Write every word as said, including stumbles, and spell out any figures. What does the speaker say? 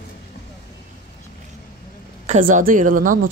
Kazada yaralanan